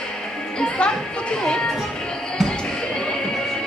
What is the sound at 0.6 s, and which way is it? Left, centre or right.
Music, left.